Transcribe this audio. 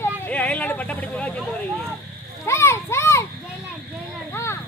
ஏய், அயல்நாடு பட்டப்படிப்புக்காக சென்று வருகிறேன்.